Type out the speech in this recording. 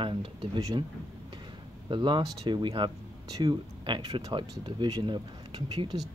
And division. The last two, we have two extra types of division. Now, computers